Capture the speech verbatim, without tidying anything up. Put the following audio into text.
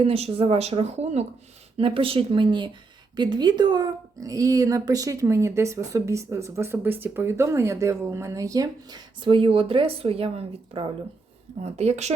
Що за ваш рахунок, напишіть мені під відео і напишіть мені десь в особисті, в особисті повідомлення, де ви у мене є, свою адресу, я вам відправлю. От. Якщо